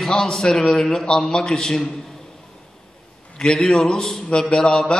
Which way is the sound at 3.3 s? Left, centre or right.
Centre.